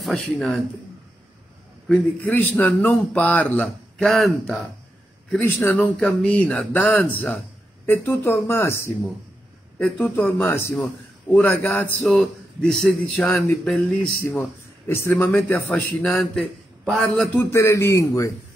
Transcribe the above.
Affascinante. Quindi Krishna non parla, canta. Krishna non cammina, danza. È tutto al massimo. È tutto al massimo. Un ragazzo di 16 anni, bellissimo, estremamente affascinante, parla tutte le lingue.